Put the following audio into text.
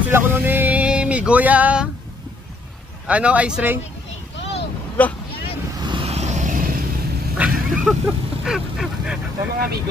Sila kuno ni Migo ya. Ano, ice ring? Lo. Sa mga amigo.